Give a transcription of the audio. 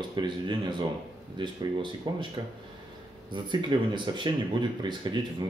Воспроизведение зон. Здесь появилась иконочка. Зацикливание сообщений будет происходить внутри.